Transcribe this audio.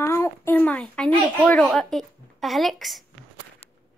How am I? I need a portal. Alex?